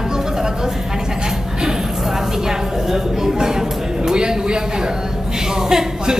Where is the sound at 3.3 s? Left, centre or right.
Centre.